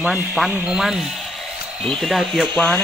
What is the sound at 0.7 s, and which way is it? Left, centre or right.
Speech, centre.